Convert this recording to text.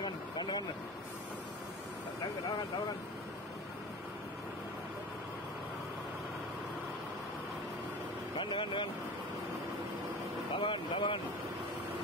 ගන්න ගන්න ගන්න. ගන්න තව ගන්න තව ගන්න. ගන්න ගන්න ගන්න. තව ගන්න තව ගන්න.